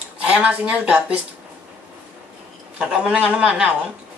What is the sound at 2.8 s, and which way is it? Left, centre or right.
Speech, centre.